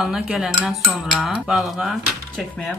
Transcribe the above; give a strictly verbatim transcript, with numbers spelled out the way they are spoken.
Halına gələndən sonra balığa çəkməyə.